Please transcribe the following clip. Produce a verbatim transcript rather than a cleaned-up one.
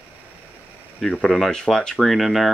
You can put a nice flat screen in there.